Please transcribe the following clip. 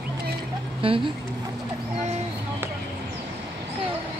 Hmm?